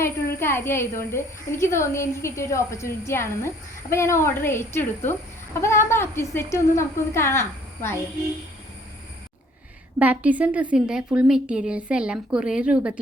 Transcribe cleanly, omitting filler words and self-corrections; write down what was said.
ആയിട്ടുള്ളൊരു കാര്യമായതുകൊണ്ട് എനിക്ക് തോന്നി എനിക്ക് കിട്ടിയൊരു ഓപ്പർച്യൂണിറ്റി ആണെന്ന്. അപ്പോൾ ഞാൻ ഓർഡർ ഏറ്റെടുത്തു. അപ്പോൾ ആ ബാപ്റ്റിസം സെറ്റ് ഒന്ന് നമുക്കൊന്ന് കാണാം. വായോ. ബാപ്റ്റിസം ഡ്രസ്സിന്റെ ഫുൾ മെറ്റീരിയൽസ് എല്ലാം കൊറിയർ രൂപത്തിൽ.